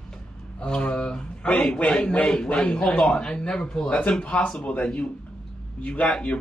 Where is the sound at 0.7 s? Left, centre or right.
Centre.